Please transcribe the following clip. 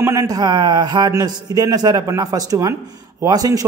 Permanent hardness இது என்ன sir அப்படின்னா, first one washing.